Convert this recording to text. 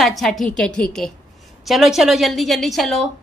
अच्छा, ठीक है, ठीक है, चलो चलो, जल्दी जल्दी चलो.